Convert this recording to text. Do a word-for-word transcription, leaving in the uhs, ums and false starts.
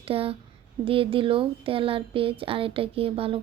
দিয়ে দিল তেল আর পেঁয়াজ, আর এটাকে ভালো।